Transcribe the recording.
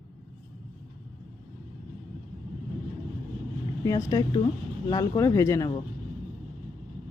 পেঁয়াজটা একটু লাল করে ভেজে নেব।